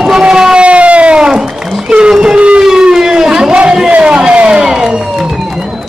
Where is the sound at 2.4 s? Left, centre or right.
Right.